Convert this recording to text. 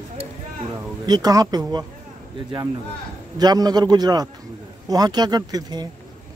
पूरा हो गया। ये कहाँ पे हुआ? ये जामनगर। जामनगर गुजरात। वहाँ क्या करती थी?